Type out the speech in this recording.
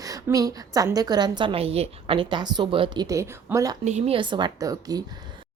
मी चांदेकरांचा नाही आहे आणि त्याचसोबत इथे मला नेहमी असं वाटतं की.